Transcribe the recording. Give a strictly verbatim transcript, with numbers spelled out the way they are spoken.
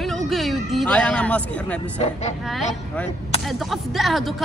Inuu u geeyo Ay, anaa diidaya. Maaska xirnay bis. Hay. Hay. Qof da' hadduu.